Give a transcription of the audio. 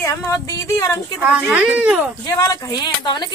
हम और दीदी और अंकित बचे। ये वाला कहे हैं तो हमने।